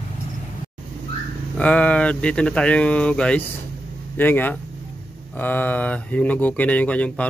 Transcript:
Dito na tayo guys. Yan nga. Yung nag-okay na yung kanyang power.